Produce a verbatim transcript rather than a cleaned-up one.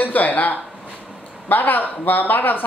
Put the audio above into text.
Tuyển ạ. Bác nào và bác làm sao?